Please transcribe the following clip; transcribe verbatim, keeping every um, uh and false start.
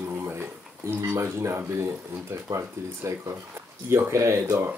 Numeri inimmaginabili in tre quarti di secolo. Io credo.